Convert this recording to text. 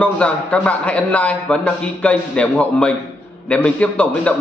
Mong rằng các bạn hãy ấn like và ấn đăng ký kênh để ủng hộ mình, để mình tiếp tục lên động.